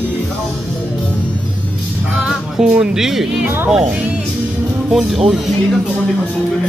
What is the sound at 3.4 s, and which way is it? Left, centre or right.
Speech, right.